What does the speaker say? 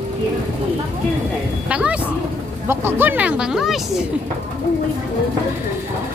Bangus! Bokogon ang bangus!